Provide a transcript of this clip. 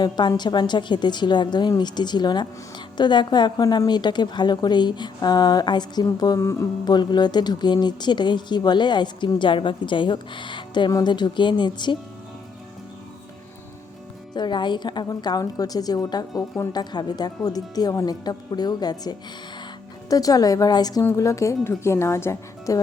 পাঞ্ছা পাঞ্ছা খেতে ছিল, একদমই মিষ্টি ছিল না। তো দেখো এখন আমি এটাকে ভালো করে এই আইসক্রিম বোলগুলোতে ঢুকিয়ে নিচ্ছি। এটাকে কি বলে, ice cream jar বা কি যাই হোক, তো এর মধ্যে ঢুকিয়ে নিচ্ছি। তো রাই এখন কাউন্ট করছে যে ও কোনটা খাবে। দেখো ওদিক দিয়ে অনেকটা পড়েও গেছে। তো চলো এবার আইসক্রিমগুলোকে ঢুকিয়ে নেওয়া যায়। তো এবার।